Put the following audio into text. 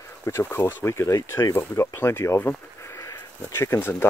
Which of course we could eat too, but we've got plenty of them. The chickens and